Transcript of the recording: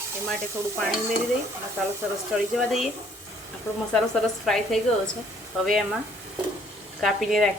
એ માટે થોડું પાણી ઉમેરી દઈએ. મસાલો સરસ ચડી જવા દઈએ. આપણો મસાલો સરસ ફ્રાય થઈ ગયો છે. હવે એમાં કાપીને.